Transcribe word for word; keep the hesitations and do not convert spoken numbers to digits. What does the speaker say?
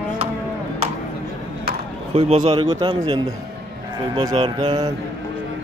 Qo'y bozoriga o'tamiz endi. Qo'y bozoridan.